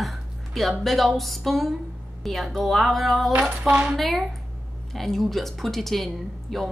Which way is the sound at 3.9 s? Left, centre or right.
Centre.